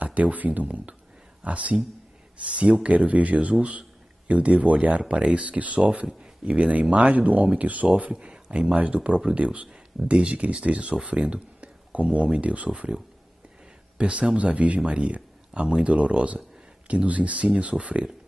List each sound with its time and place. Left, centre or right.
0.0 s speech: right